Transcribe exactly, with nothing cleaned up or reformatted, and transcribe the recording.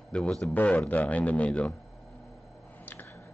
There was the border in the middle.